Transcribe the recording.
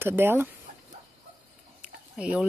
Dela. Aí eu